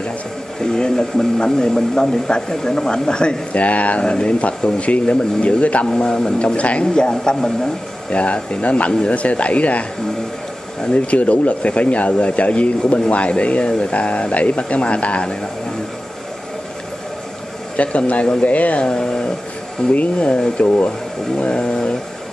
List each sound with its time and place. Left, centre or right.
0.6 s speech: left
3.5 s speech: left
4.0 s speech: left
5.9 s speech: centre
6.5 s speech: left
7.0 s speech: centre
8.1 s speech: left
17.7 s speech: left
18.2 s speech: left
18.5 s speech: left
18.9 s speech: left
19.9 s speech: left
20.6 s speech: left
21.4 s speech: left